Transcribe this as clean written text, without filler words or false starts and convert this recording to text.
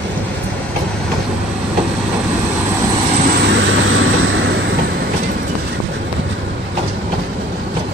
(no speech)